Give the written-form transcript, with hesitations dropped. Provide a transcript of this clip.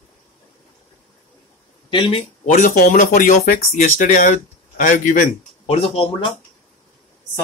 Tell me, what is the formula for E of x? Yesterday I have given. What is the formula?